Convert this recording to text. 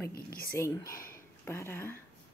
Magigising para.